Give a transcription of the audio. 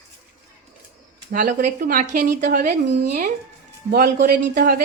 ভালো করে একটু মাখিয়ে নিতে হবে, নিয়ে বল করে নিতে হবে।